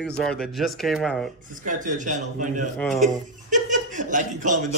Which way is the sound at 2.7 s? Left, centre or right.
Centre.